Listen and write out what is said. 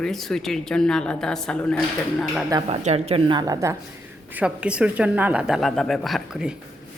সুইটের জন্য আলাদা, সালুনের জন্য আলাদা, বাজার জন্য আলাদা, সব কিছুর জন্য আলাদা আলাদা ব্যবহার করি।